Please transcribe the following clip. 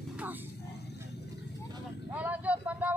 Nah, lanjut Pandawa.